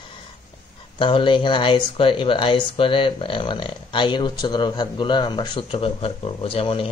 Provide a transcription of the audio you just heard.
তাহলে এখানে I square, এবার আই স্কোয়ারের মানে আই এর উচ্চতর ঘাতগুলোর আমরা সূত্র ব্যবহার করব। যেমন।